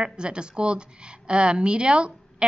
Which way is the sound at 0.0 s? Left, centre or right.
Right.